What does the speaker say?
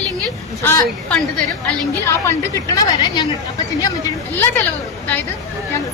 അല്ലെങ്കിൽ ആ ഫണ്ട് തരും, അല്ലെങ്കിൽ ആ ഫണ്ട് കിട്ടണ വരെ ഞങ്ങൾ അപ്പച്ചന്റെ അമ്മച്ചിയും എല്ലാ ചെലവുകളും, അതായത് ഞങ്ങൾ.